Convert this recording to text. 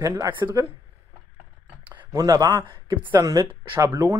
Pendelachse drin. Wunderbar, gibt es dann mit Schablone.